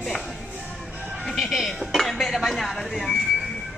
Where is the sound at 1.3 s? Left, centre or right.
Centre.